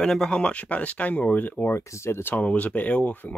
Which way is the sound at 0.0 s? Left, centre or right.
Centre.